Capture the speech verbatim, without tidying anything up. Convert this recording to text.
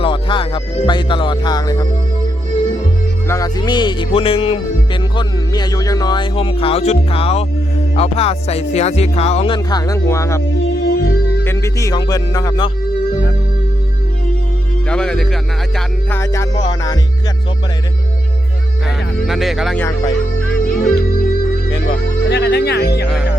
ลอดทางครับ ไปตลอดทางเลยครับ แล้วก็สิมีอีกผู้หนึ่งเป็นคนมีอายุยังน้อยห่มขาวชุดขาว เอาผ้าใส่เสียสีขาวเอาเงินข้างทั้งหัวครับ เป็นพิธีของเพิ่นเนาะครับเนาะ เดี๋ยวเพิ่นก็จะเคลื่อนนะอาจารย์ถ้าอาจารย์บ่เอาหนานี่เคลื่อนศพบ่ได้เด้ อ่านั่นเด้กำลังย่างไป เห็นบ่ อันนี้กันยังอย่างอีกอย่างอาจารย์